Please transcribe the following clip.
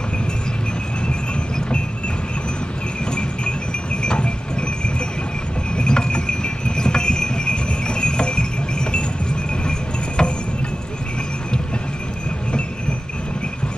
(no speech)